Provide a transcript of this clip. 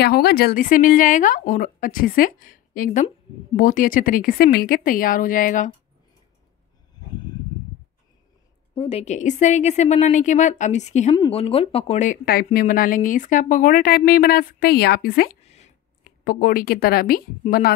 क्या होगा, जल्दी से मिल जाएगा और अच्छे से एकदम बहुत ही अच्छे तरीके से मिलके तैयार हो जाएगा। तो देखिए इस तरीके से बनाने के बाद अब इसकी हम गोल गोल पकौड़े टाइप में बना लेंगे। इसका आप पकौड़े टाइप में ही बना सकते हैं या आप इसे पकौड़ी की तरह भी बना।